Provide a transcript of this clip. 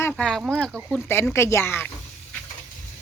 ผากเมื่อก็คุณแตนก็อยาก